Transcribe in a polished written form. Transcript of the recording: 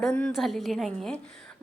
झालेली नाही आहे.